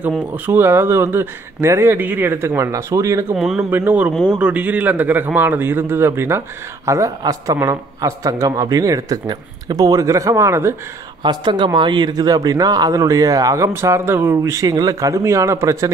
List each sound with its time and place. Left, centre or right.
0.3 s a man's voice: right
3.3 s speech: centre
3.7 s a man's voice: right
4.1 s a man's voice: centre
4.4 s a man's voice: centre
6.9 s speech: right
11.2 s speech: right
13.7 s speech: right